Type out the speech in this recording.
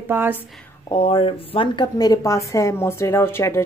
पास, और 1 कप मेरे पास है मोज़रेला और चेडर।